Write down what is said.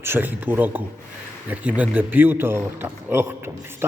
3,5 roku. Jak nie będę pił, to tam, och, to.